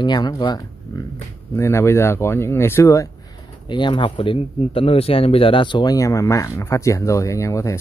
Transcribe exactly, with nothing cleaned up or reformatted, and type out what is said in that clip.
Anh em lắm các bạn. Nên là bây giờ có những ngày xưa ấy, anh em học phải đến tận nơi xe, nhưng bây giờ đa số anh em mà mạng phát triển rồi thì anh em có thể.